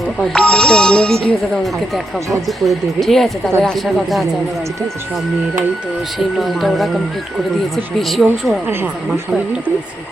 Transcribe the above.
একটা অন্য ভিডিওতে তোমাদেরকে দেখাবো। সাহায্য করে দেবে। ঠিক আছে, তাদের আসার কথা আছে আমাদের বাড়িতে। ঠিক আছে, সব মেয়েরাই তো সেই মালটা ওরা কমপ্লিট করে দিয়েছে, বেশি অংশ ওরা আর হ্যাঁ, আমার সঙ্গে কিন্তু। কয়েকটা করেছে।